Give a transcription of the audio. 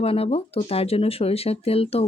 বানাবো। তো তার জন্য সরিষার তেল তো।